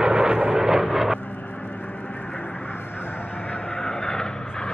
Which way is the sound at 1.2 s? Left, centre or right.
Left.